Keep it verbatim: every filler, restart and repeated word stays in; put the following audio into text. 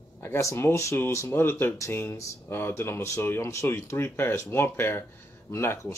I got some more shoes, some other thirteens uh, that I'm gonna show you. I'm gonna show you three pairs. One pair I'm not gonna